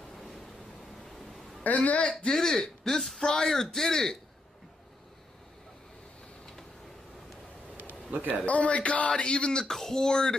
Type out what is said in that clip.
And that did it! This fryer did it! Look at it. Oh my god, even the cord